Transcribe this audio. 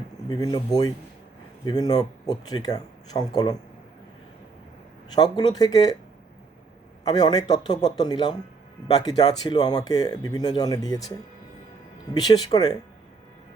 বিভিন্ন বই, বিভিন্ন পত্রিকা সংকলন, সবগুলো থেকে আমি অনেক তথ্যপত্র নিলাম। বাকি যা ছিল আমাকে বিভিন্ন জনে দিয়েছে। বিশেষ করে।